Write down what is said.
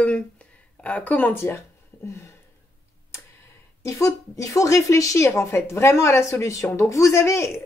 Comment dire ? Il faut réfléchir en fait vraiment à la solution. Donc vous avez